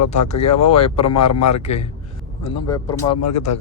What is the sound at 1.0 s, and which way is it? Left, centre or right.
Speech, left.